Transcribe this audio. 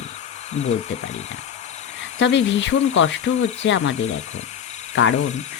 বলতে পারি না। তবে ভীষণ কষ্ট হচ্ছে আমাদের এখন, কারণ।